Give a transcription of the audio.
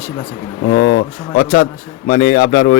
বেচা কিনা। ও, অর্থাৎ মানে আপনার ওই।